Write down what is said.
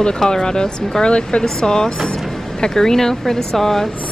To Colorado, some garlic for the sauce, pecorino for the sauce.